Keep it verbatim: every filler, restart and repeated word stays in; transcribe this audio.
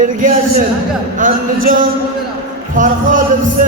Ergashev, Andijon, Farhodov.